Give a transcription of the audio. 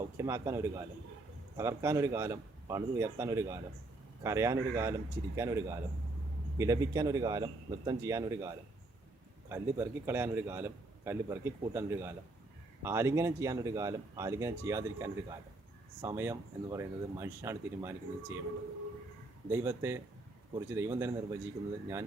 സൗഖ്യമാക്കാൻ ഒരു കാലം, തകർക്കാനൊരു കാലം, പണിതുയർത്താനൊരു കാലം, കരയാനൊരു കാലം, ചിരിക്കാനൊരു കാലം, വിലപിക്കാനൊരു കാലം, നൃത്തം ചെയ്യാനൊരു കാലം, കല്ല് പെറുക്കിക്കളയാനൊരു കാലം, കല്ല് പെറുക്കിക്കൂട്ടാനൊരു കാലം, ആലിംഗനം ചെയ്യാനൊരു കാലം, ആലിംഗനം ചെയ്യാതിരിക്കാനൊരു കാലം. സമയം എന്ന് പറയുന്നത് മനുഷ്യനാണ് തീരുമാനിക്കുന്നത് ചെയ്യേണ്ടത്. ദൈവത്തെ കുറിച്ച് ദൈവം തന്നെ നിർവചിക്കുന്നത് ഞാൻ.